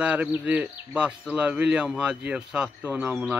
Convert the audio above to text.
Lərimizi basdılar, William Hacıyev satdı ona buna.